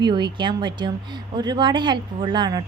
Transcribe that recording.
ഉപയോഗിക്കാൻ പറ്റും. ഒരുപാട് ഹെൽപ്ഫുള്ളാണ്.